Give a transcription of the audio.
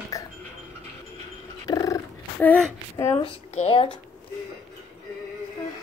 I'm scared.